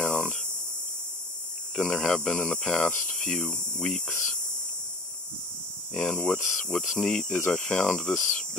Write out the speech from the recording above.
Than there have been in the past few weeks. And what's neat is I found this.